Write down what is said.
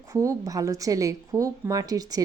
খুব ভালো ছেলে, খুব মাটির ছেলে।